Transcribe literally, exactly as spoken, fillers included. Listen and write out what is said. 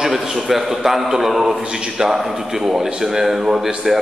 Avete sofferto tanto la loro fisicità in tutti i ruoli, sia nel ruolo di esterni.